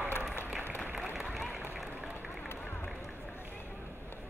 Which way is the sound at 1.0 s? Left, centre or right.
Centre.